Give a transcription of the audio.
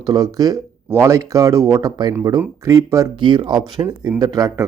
பொறுத்தளவுக்கு வாழைக்காடு ஓட்ட பயன்படும் கிரீப்பர் கீர் ஆப்ஷன் இந்த டிராக்டர்.